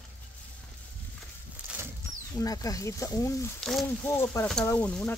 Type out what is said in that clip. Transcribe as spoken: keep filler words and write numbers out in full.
Una cajita, un, un jugo para cada uno, una.